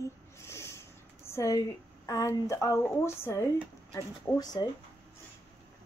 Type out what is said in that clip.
So, and I'll also.